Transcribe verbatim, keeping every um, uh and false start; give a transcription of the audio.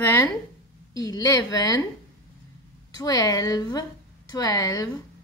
Eleven, twelve, twelve.